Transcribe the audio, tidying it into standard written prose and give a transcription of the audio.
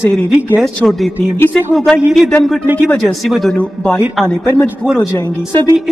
जहरीली गैस छोड़ देते हैं। इससे होगा ये कि दम घुटने की वजह से वो दोनों बाहर आने पर मजबूर हो जाएंगे। सभी।